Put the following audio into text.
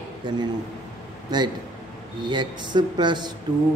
ఇక్కడ నేను right x plus 2.